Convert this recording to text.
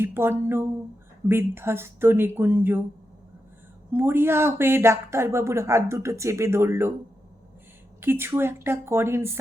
বিপন্ন বিধ্বস্ত নিকুঞ্জ মরিয়া হয়ে ডাক্তারবাবুর হাত দুটো চেপে ধরল। কিছু একটা করেন।